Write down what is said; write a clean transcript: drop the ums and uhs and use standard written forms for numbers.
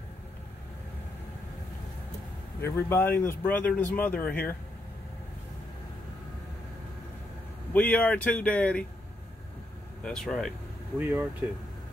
Everybody and his brother and his mother are here. We are too, Daddy. That's right. We are too.